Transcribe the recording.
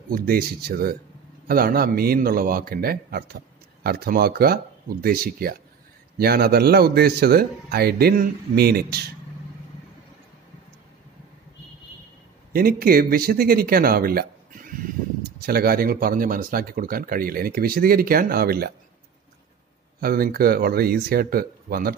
ഉദ്ദേശിച്ചത്. അതാണ് ആ മീൻ എന്നുള്ള വാക്കിന്റെ അർത്ഥം. അർത്ഥമാക്കുക, ഉദ്ദേശിക്കുക. ഞാൻ അതല്ല ഉദ്ദേശിച്ചത്. I didn't mean it. എനിക്ക് വിശദീകരിക്കാനാവില്ല. ചില കാര്യങ്ങൾ പറഞ്ഞ് മനസ്സിലാക്കി കൊടുക്കാൻ കഴിയില്ല. എനിക്ക് വിശദീകരിക്കാൻ ആവില്ല. അത് നിങ്ങൾക്ക് വളരെ ഈസിയായിട്ട് വന്നിട്ടുണ്ട്.